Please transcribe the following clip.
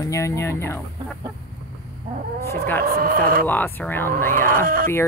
No, no, no. She's got some feather loss around the beard.